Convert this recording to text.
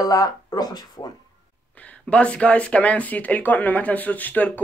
يلا روحوا شوفون. بس guys كمان نسيت لكم انه ما تنسوا تشتركوا.